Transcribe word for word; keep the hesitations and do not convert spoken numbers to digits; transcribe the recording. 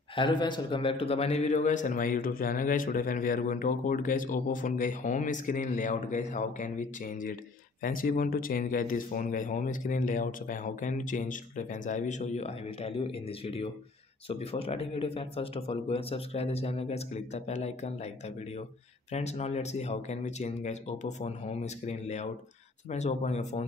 Hello friends, welcome back to the my new video guys and my YouTube channel guys. Today friends we are going to talk about guys Oppo phone guys home screen layout guys, how can we change it. Friends, we want to change guys this phone guys home screen layout, so how can we change today friends, I will show you, I will tell you in this video. So before starting video friends, first of all go and subscribe the channel guys, click the bell icon, like the video. Friends, now let's see how can we change guys Oppo phone home screen layout. So friends, open your phone.